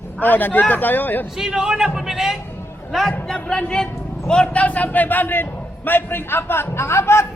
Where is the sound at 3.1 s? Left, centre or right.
Centre.